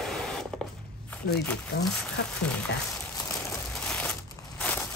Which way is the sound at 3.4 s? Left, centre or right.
Centre.